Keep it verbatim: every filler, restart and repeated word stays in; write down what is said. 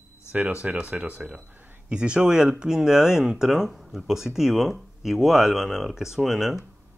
cero, cero, cero, cero. Y si yo voy al pin de adentro, el positivo, igual van a ver que suena.